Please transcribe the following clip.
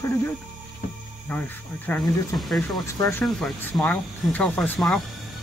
Pretty good. Nice. Okay, I'm gonna do some facial expressions, like smile. Can you tell if I smile?